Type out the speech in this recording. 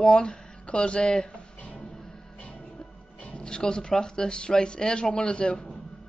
One, because just go to practice. Right, here's what I'm going to do.